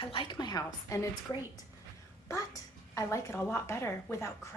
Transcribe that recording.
I like my house and it's great, but I like it a lot better without crap.